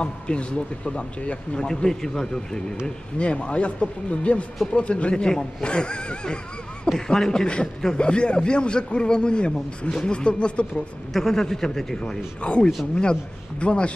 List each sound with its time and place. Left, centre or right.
0.0 s speech: left
1.7 s a man's voice: centre
3.2 s speech: left
5.1 s a man's voice: left
11.1 s a man's voice: centre
12.4 s speech: left